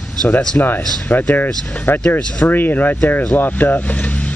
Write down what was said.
So that's nice. Right there is free, and right there is locked up.